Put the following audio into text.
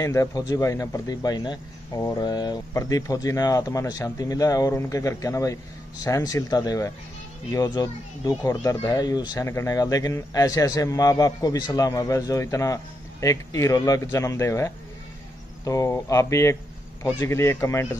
हिंद है फौजी भाई ने, प्रदीप भाई ने, और प्रदीप फौजी ने आत्मा ने शांति मिला और उनके घर के ना भाई सहनशीलता देवे, यो जो दुख और दर्द है यो सहन करने का। लेकिन ऐसे ऐसे माँ बाप को भी सलाम है भाई जो इतना एक हीरो लग जन्म देव है। तो आप भी एक फौजी के लिए कमेंट।